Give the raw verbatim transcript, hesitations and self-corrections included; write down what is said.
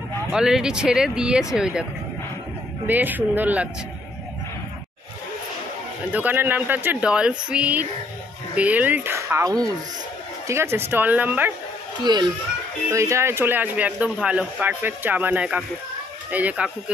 Already ছেড়ে দিয়েছে, ওই দেখো বেশ সুন্দর লাগছে। দোকানের নামটা হচ্ছে dolphin belt house, ঠিক আছে, stall number twelve. তো এটা চলে আসবে, একদম ভালো পারফেক্ট চা বানায় কাকু। এই যে কাকুকে।